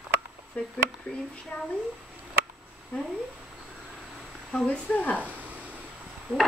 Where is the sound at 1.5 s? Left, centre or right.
Left.